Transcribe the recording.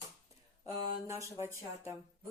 нашего чата.